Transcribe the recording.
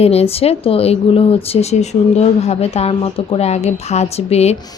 এনেছে। তো এগুলো হচ্ছে সে সুন্দরভাবে তার মতো করে আগে ভাজবে।